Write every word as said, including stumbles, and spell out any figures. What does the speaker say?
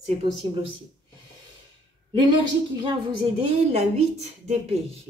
C'est possible aussi. L'énergie qui vient vous aider, la huit d'épée.